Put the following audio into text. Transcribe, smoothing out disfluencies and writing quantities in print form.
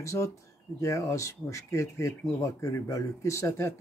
Ugye az most 2 hét múlva körülbelül kiszedhető.